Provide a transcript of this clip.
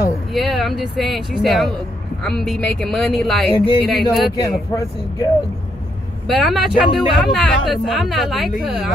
Yeah, I'm just saying. She said I'm gonna be making money like it ain't and then you know nothing. What kind of person, girl. But I'm not trying to do. I'm not like her.